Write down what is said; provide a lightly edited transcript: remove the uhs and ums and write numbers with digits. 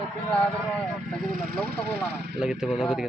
ತಿಂಗಳಾದ್ರೂ ತೆಗಿದಿಲ್ಲ, ಲಘು ತಗೋಲ್ಲ ನಾನು. ಲಘು ತಗೋ, ಲಘು.